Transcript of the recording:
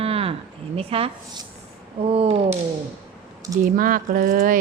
เห็นไหมคะ โอ้ ดีมากเลย